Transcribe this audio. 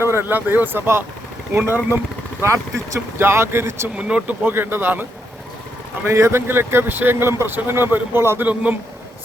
അവരെല്ലാം ദൈവസഭ ഉണർന്നും പ്രാർത്ഥിച്ചും ജാഗരിച്ചും മുന്നോട്ട് പോകേണ്ടതാണ്. അവ ഏതെങ്കിലുമൊക്കെ വിഷയങ്ങളും പ്രശ്നങ്ങളും വരുമ്പോൾ അതിലൊന്നും